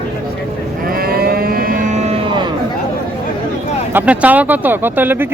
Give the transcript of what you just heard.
আপনার চাওয়া কত? কত হলে বিক্রি?